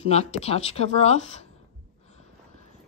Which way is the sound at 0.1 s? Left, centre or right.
Left.